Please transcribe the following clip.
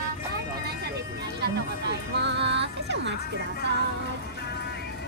はい、観覧車ですね。ありがとうございます。少々お待ちください。